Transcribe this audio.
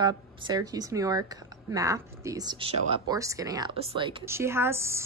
Up Syracuse, New York map, these show up, or Skaneateles Lake. She has